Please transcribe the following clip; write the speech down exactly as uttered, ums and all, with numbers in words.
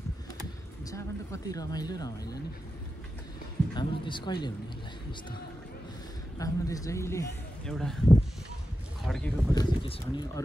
Japan त कति रमाइलो रमाइलो नि। हाम्रो देश कहिले हुने यसलाई यस्तो? आफ्नो देश जहिले एउटा खड्केको कुरा चाहिँ के छ भने अरू।